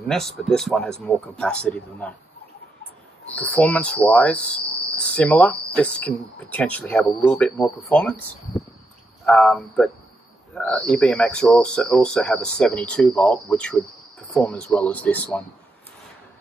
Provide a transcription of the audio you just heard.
This, but this one has more capacity than that. Performance-wise, similar. This can potentially have a little bit more performance, but EBMX also have a 72 volt, which would perform as well as this one.